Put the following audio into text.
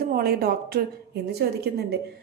മോളെ ഡോക്ടർ എന്ന് ചോദിക്കുന്നുണ്ട്.